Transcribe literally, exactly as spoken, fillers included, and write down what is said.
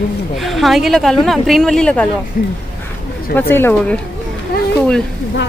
हाँ ये लगा लो ना, ग्रीन वाली लगा लो आप, बहुत सही लगोगे। कूल।